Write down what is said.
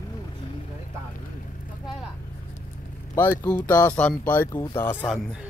排骨大山，排骨大山。